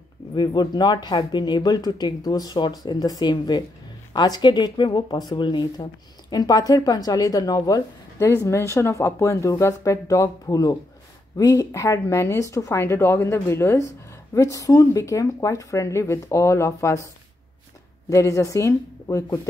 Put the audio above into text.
We would not have been able to take those shots in the same way. आज के date में वो possible नहीं था। In Pather Panchali the novel, there is mention of Apu and Durga's pet dog Bhulo. We had managed to find a dog in the village which soon became quite friendly with all of us. There is a scene, वो कुत्ते।